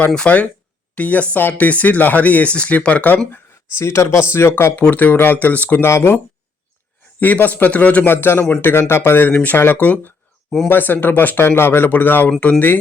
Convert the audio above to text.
15 TSRTC Lahari AC sleeper cum seater bus యొక్క పూర్తి వివరాలు తెలుసుకుందాము. ఈ బస్ ప్రతిరోజు మధ్యాహ్నం 1:15 ముంబై సెంట్రల్ బస్ స్టాండ్లో అవైలబుల్గా ఉంటుంది.